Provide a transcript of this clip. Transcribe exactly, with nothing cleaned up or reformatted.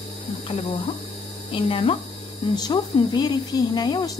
نقلبوها، إنما نشوف ن vérifier هنايا واش.